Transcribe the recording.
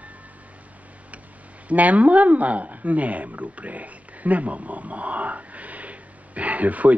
Nem mama? Nem, Ruprecht, nem a mama.